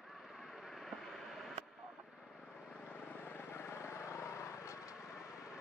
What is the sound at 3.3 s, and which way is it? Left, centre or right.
Vehicle, left.